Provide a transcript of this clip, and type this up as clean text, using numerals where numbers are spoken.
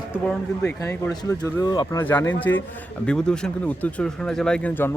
মৃত্যুবরণ কিন্তু এখানেই করেছিল। যদিও আপনারা জানেন যে বিভূতিভূষণ কিন্তু উত্তর 24 পরগনা জেলায় কিন্তু জন্ম।